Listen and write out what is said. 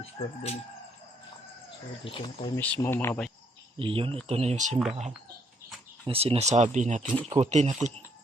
Disturbing. So dito na tayo mismo, mga bay. Iyon, ito na yung simbahan na sinasabi natin. Ikutin natin.